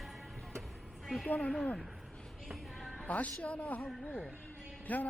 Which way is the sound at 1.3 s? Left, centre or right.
Left.